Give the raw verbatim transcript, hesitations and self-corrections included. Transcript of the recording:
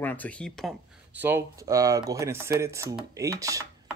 To heat pump. So uh, go ahead and set it to H.